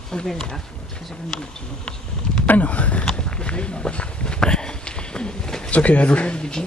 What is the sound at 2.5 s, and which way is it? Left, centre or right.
Speech, left.